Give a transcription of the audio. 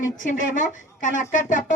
ఇచ్చిండ్రేమో, కానీ అక్కడ తప్ప.